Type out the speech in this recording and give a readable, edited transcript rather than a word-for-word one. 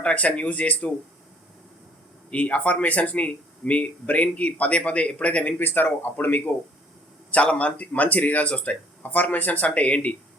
Attraction use చేస్తూ ఈ అఫర్మేషన్స్ని మీ బ్రెయిన్కి పదే పదే ఎప్పుడైతే వినిపిస్తారో అప్పుడు మీకు చాలా మంచి మంచి రిజల్ట్స్ వస్తాయి. అఫర్మేషన్స్ అంటే ఏంటి?